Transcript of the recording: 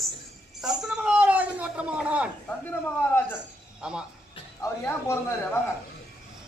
சந்தன மகாராஜன் தோற்றமானான். சந்திர மகாராஜன். ஆமா. அவர் ஏன் பிறந்தாரு? வாங்க.